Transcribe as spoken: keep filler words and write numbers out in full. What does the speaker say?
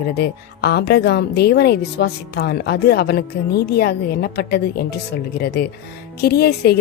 Abraham தேவனை விசுவாசித்தான், அது அவனுக்கு நீதியாக எண்ணப்பட்டது என்று சொல்லுகிறது. கிரியை செய்கிற.